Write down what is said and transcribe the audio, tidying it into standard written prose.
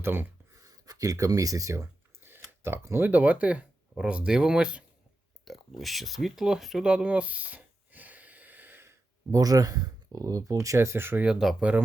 Там в кілька місяців. Так, ну і давайте роздивимось. Так, ближче світло сюди до нас. Боже, виходить, що я, да,